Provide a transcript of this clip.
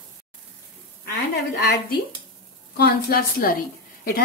And I will add the cornflour slurry. It